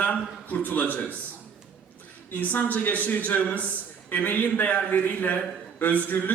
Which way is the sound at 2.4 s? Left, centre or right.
Left.